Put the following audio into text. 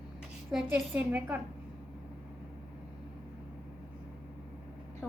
เหลือ7 เซนไว้ก่อน